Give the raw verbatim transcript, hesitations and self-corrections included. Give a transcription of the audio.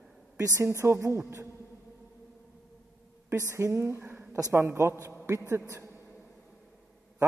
Bis hin zur Wut. Bis hin, dass man Gott bittet,